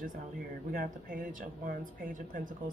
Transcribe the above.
Out here. We got the Page of Wands, Page of Pentacles.